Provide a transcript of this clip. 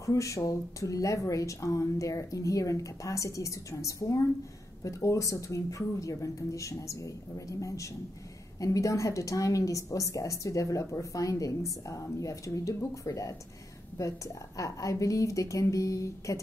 Crucial to leverage on their inherent capacities to transform, but also to improve the urban condition, as we already mentioned. And we don't have the time in this podcast to develop our findings. You have to read the book for that. But I believe they can be